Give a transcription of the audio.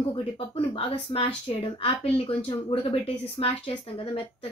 ఇంకొకటి పప్పుని బాగా స్మాష్ చేయడం, యాపిల్ని కొంచెం ఉడకబెట్టేసి స్మాష్ చేస్తాం కదా మెత్తగా.